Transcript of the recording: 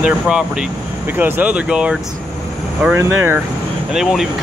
Their property because the other guards are in there and they won't even